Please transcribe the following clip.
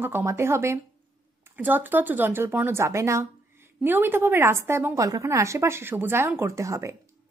কমাতে হবে। যত্রতত্র জঞ্জাল পোড়ানো যাবে না। নিয়মিতভাবে রাস্তা এবং কলকারখানার আশেপাশে সবুজায়ন করতে হবে।